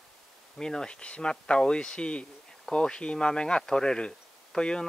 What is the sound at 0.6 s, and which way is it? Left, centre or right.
Speech, centre.